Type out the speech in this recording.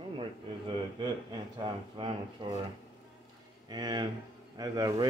Turmeric is a good anti-inflammatory, and as I read.